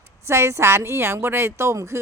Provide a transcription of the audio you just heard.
ใส่สารอีหยังบ่ได้ต้มคือ